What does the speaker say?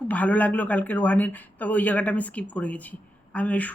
খুব ভালো লাগলো কালকে রোহানের, তবে ওই জায়গাটা আমি স্কিপ করে গেছি। আমি ওই।